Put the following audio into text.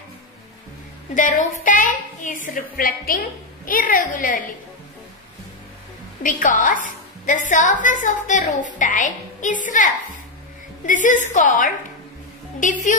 The roof tile is reflecting irregularly because the surface of the roof tile is rough. This is called diffuse.